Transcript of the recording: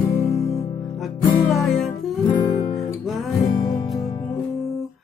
Akulah yang terbaik untukmu.